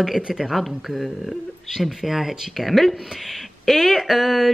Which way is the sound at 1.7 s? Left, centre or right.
Centre.